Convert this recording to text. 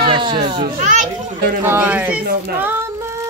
Card.